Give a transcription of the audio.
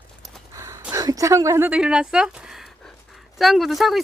짱구야, 너도 일어났어? 짱구도 자고 있어.